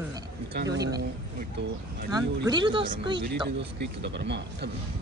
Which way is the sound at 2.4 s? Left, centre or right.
Centre.